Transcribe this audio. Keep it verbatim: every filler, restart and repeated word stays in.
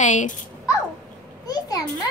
Oh, these are